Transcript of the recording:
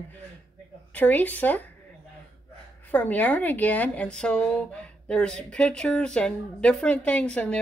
Teresa from Yarnagain, and so there's pictures and different things in there.